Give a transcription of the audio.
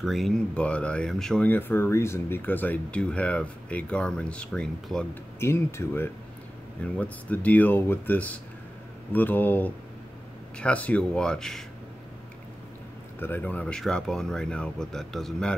Screen, but I am showing it for a reason because I do have a Garmin screen plugged into it. And what's the deal with this little Casio watch that I don't have a strap on right now, but that doesn't matter.